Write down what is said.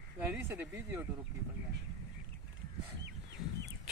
Larissa de video ruppi.